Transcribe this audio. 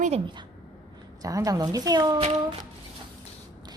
됩니다. 자, 한 장 넘기세요.